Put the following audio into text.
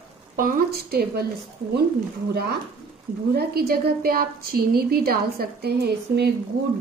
5 table spoon बूरा। बूरा की जगह पे आप चीनी भी डाल सकते हैं, इसमें गुड़।